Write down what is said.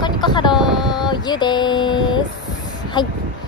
コニコハロー、ゆうです。はい。